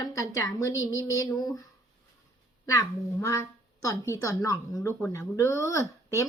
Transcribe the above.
นำกันจ้า มื้อนี้มีเมนูลาบหมูมาต้อนพี่ต้อนน้อง ดูพุ้นน่ะ ดู เต็ม